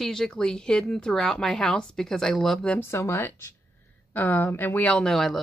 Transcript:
Strategically hidden throughout my house because I love them so much. And we all know I love